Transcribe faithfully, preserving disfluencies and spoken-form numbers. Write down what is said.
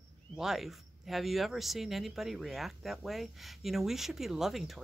Wife, have you ever seen anybody react that way? You know, we should be loving towards